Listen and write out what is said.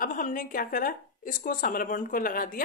अब हमने क्या करा, इसको समर बॉन्ड को लगा दिया।